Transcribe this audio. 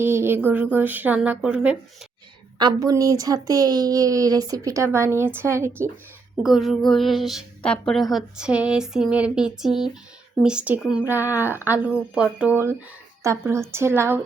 গরুর গোশ রান্না করবে। আব্বু নিজ হাতে এই রেসিপিটা বানিয়েছে আর কি। গরুর গোশ, তারপরে হচ্ছে সিমের বিচি, মিষ্টি কুমড়া, আলু, পটল, তারপরে হচ্ছে লাউ।